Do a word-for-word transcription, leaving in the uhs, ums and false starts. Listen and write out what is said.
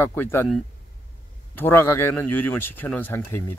갖고 일단 돌아가게는 유림을 시켜놓은 상태입니다.